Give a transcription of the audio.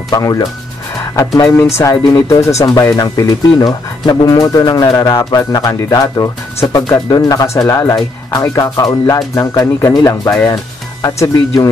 Pangulo. At may mensahe din ito sa sambayanang Pilipino na bumoto ng nararapat na kandidato sapagkat doon nakasalalay ang ikakaunlad ng kani-kanilang bayan. At sa bidyong